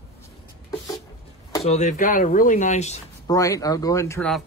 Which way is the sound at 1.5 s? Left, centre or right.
Left.